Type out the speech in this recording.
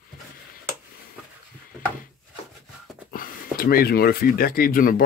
It's amazing what a few decades in a